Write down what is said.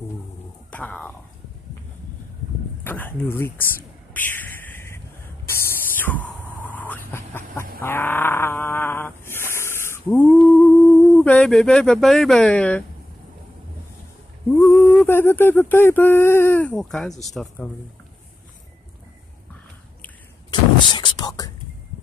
Ooh, pow. New leaks. Ooh, baby, baby, baby. Ooh, baby, baby, baby. All kinds of stuff coming in. 206 book.